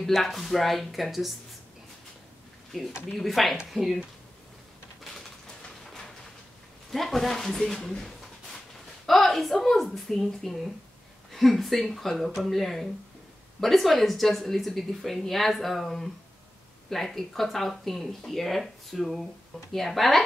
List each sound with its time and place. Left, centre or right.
0.0 s a woman's voice: centre
2.7 s a woman's voice: centre
6.9 s a woman's voice: centre
9.0 s a woman's voice: centre